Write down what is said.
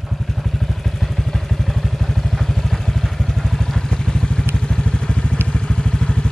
(no speech)